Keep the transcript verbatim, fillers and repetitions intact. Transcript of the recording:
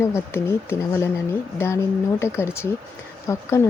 వత్తిని తినవలెనని దానిని నోట కరిచి పక్కను.